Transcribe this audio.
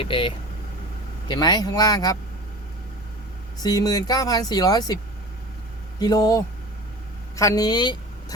A เห็นไหมข้างล่างครับ 49,410 กิโล คันนี้